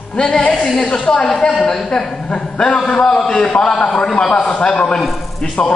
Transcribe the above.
Ναι, ναι, έτσι είναι, σωστό, αληθεύουν, αληθεύουν. Δεν αμφιβάλλω ότι παρά τα φρονήματά σας θα έβρωμεν εις το